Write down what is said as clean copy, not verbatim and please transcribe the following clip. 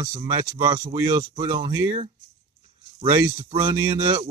Some Matchbox wheels put on here. Raise the front end up.